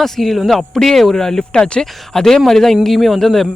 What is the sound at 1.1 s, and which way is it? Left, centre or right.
Speech, left.